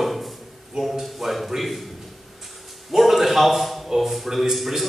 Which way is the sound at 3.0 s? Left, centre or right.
Centre.